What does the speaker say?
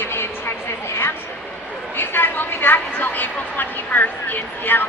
In Texas, and these guys won't be back until April 21st in Seattle.